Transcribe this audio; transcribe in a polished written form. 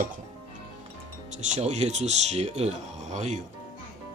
看，这宵夜之邪恶，哎呦！